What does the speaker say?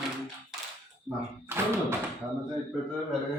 നഷ്ടമൊന്നുമില്ല. കാരണം വെച്ചാൽ ഇപ്പോഴത്തെ വില.